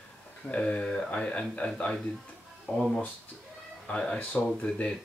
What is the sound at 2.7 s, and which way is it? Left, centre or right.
Speech, centre.